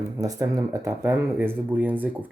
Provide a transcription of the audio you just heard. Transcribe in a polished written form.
Następnym etapem jest wybór języków.